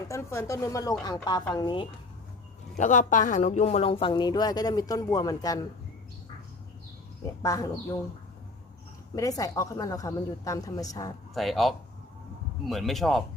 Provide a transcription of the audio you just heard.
ต้นเฟิร์นต้นนู้นมาลงอ่างปลาฝั่งนี้ แล้วก็ปลาหางนกยุงมาลงฝั่งนี้ด้วย ก็จะมีต้นบัวเหมือนกัน เนี่ยปลาหางนกยุง ไม่ได้ใส่ออกให้มันหรอกค่ะ มันอยู่ตามธรรมชาติ ใส่ออก เหมือนไม่ชอบ